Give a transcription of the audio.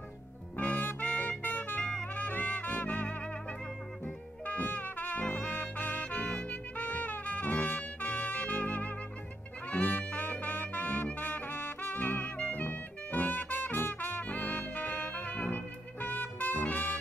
(no speech)